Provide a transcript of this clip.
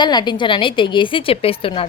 నటించనని తెగేసి చెప్పేస్తున్నాడు.